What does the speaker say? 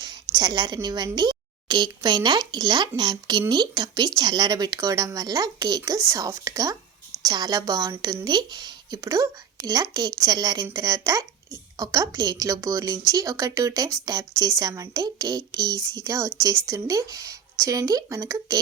చల్లారనివ్వండి. Cake పైన ఇలా నాప్కిన్ని కప్పి చల్లారబెట్టుకోవడం వల్ల కేక్ సాఫ్ట్గా చాలా బాగుంటుంది. ఇప్పుడు ఇలా కేక్ చల్లారిన తర్వాత ఒక ప్లేట్లో బోర్లించి ఒక 2 టైమ్స్ ట్యాప్ చేసామంటే కేక్ ఈజీగా వచ్చేస్తుంది. చూడండి, మనకు కేక్.